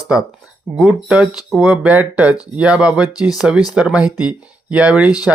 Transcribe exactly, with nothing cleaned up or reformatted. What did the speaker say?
असतात. Good touch व bad touch याबाबतची सविस्तर माहिती यावेळी.